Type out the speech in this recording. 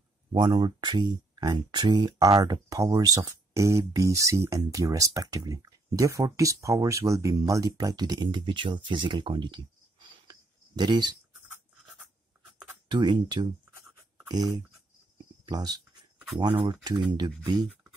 1 over 3 and 3 are the powers of A, B, C and D respectively. Therefore, these powers will be multiplied to the individual physical quantity. That is 2 into A plus 1 over 2 into B.